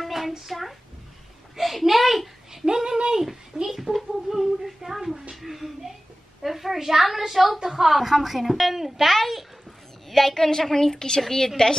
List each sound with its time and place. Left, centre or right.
0.0 s a sound: centre
0.5 s a woman's voice: centre
2.5 s speech: right
3.6 s a child's voice: centre
9.1 s a woman's voice: centre